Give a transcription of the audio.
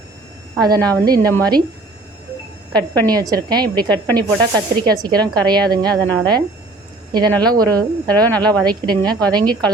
அதை நான் வந்து இந்த மாதிரி கட் பண்ணி வச்சுருக்கேன். இப்படி கட் பண்ணி போட்டால் கத்திரிக்காய் சீக்கிரம் கரையாதுங்க. அதனால் இதை நல்லா ஒரு தடவை நல்லா வதக்கிடுங்க. வதங்கி.